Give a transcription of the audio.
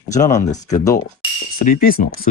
こちらなんですけど、3ピースのス